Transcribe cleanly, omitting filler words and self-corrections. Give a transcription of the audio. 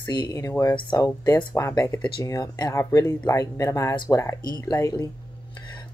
See it anywhere. So that's why I'm back at the gym, and I really like minimize what I eat lately.